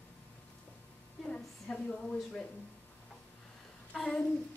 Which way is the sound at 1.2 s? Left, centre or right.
Left.